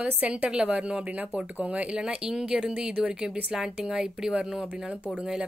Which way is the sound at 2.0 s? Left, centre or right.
Centre.